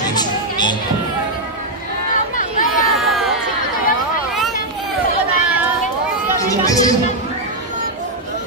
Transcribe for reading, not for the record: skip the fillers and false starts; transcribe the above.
네. 그거 빼세요.